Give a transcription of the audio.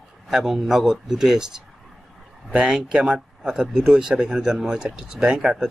এবং নগদ দুটোই এসছে। ব্যাংকে আমার অর্থাৎ দুটো হিসাবে এখানে জন্ম হয়েছে, একটা হচ্ছে ব্যাংক আর একটা।